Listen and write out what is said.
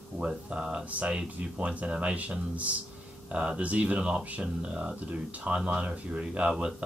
With saved viewpoints animations. There's even an option to do Timeliner if you really with